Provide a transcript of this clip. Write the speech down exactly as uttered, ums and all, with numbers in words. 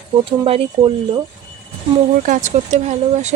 প্রথমবারই করলো। মোহর কাজ করতে ভালোবাসে।